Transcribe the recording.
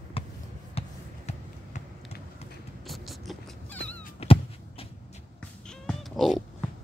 Oh.